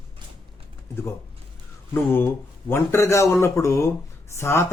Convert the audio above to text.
ఇదిగో, నువ్వు ఒంటరిగా ఉన్నప్పుడు.